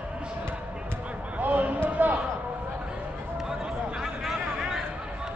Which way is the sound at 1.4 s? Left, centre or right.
Right.